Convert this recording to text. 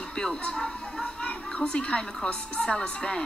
Built. Cozzy came across Salis Van.